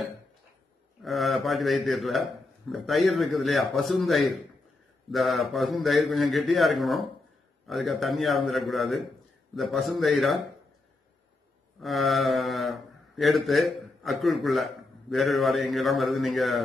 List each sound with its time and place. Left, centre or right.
1.0 s speech: centre
11.8 s speech: centre